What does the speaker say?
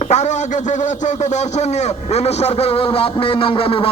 তারও আগে যেগুলো চলতো ধর্ষণ নিয়ে, ইউনূস সরকার বলবো আপনি এই নোংরামি।